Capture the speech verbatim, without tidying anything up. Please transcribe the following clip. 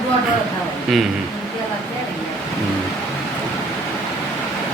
દોઢ વર્ષ થવા. હમ હમ પેલા ત્યારે. હમ.